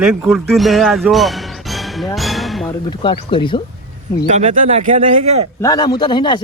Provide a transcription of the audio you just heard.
ખુલતું નહીં આ જો. એટલે આ મારું બેટું કાઠું કરીશ હો. તમે તો નાખ્યા નહીં કે? ના ના, હું તો નહીં.